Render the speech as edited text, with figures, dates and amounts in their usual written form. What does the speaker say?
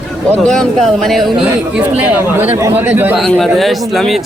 অধ্যয়নকাল মানে উনি স্কুলে 2015-তে জয়েন। বাংলাদেশ ইসলামী।